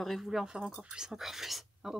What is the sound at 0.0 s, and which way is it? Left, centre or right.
Speech, centre.